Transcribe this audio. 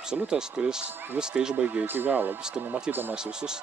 Absoliutas, kuris viską išbaigia iki galo, viską numatydamas visus.